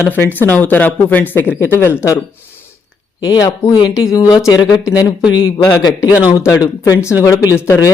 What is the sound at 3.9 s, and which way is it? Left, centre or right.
A man's voice, left.